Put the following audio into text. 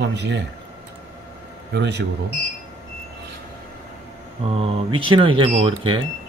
감시에 이런 식으로 위치는 이제 뭐 이렇게.